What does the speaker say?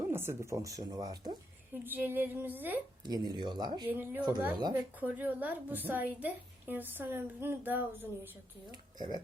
Nasıl bir fonksiyonu vardı? Hücrelerimizi yeniliyorlar, koruyorlar. Yeniliyorlar Ve koruyorlar. Bu sayede insan ömrünü daha uzun yaşatıyor. Evet.